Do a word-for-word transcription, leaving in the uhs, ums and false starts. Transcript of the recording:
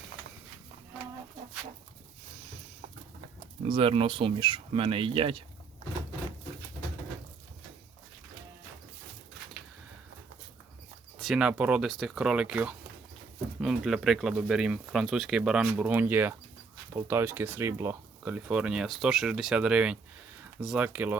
Зерносуміш в мене їдять. Ціна породистих кроликів. Ну, для прикладу берімо французький баран, Бургундія, полтавське срібло, Каліфорнія, сто шістдесят гривень за кілограм.